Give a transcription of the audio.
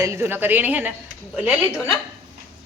લીધું, નકર એણી હે ને લે લીધું ને.